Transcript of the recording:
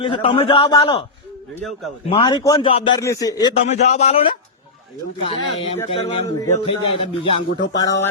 લેશે? તમે જવાબ આલો. મારી કોણ જવાબદારી લેશે એ તમે જવાબ આલો ને. કાલે એમ કરીને એમ ઊભો થઈ જાય એટલે બીજા અંગૂઠો પાડવા.